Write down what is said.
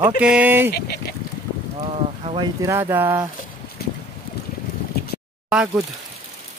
Okay. Oh, Hawaii tirada. Pagod.